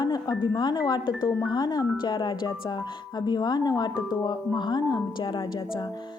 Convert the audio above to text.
अभिमान वाटतो महान आमच्या राजाचा, अभिमान वाटतो महान आमच्या राजाचा.